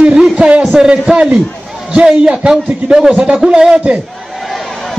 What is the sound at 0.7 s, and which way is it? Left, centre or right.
A man's voice, centre.